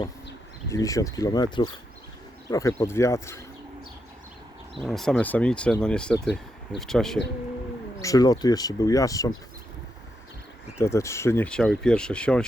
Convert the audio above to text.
90 km, trochę pod wiatr. No, same samice, no niestety w czasie przylotu jeszcze był jastrząb. I to te trzy nie chciały pierwsze siąść.